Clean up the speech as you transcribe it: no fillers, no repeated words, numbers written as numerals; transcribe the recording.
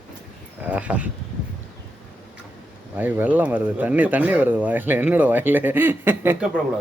ஆஹா, வாய் வெள்ளம் வருது, தண்ணி தண்ணி வருது வாயில், என்னோட வாயில். வெக்கப்படக்கூடாது.